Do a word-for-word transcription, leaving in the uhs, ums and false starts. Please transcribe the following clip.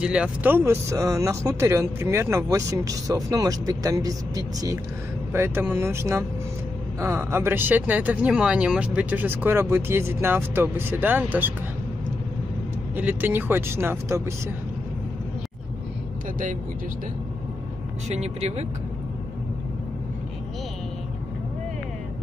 Или автобус на хуторе он примерно в восемь часов, ну, может быть, там без пяти. Поэтому нужно а, обращать на это внимание. Может быть, уже скоро будет ездить на автобусе, да, Антошка? Или ты не хочешь на автобусе? Нет. Тогда и будешь, да? Еще не привык? Не, я не привык.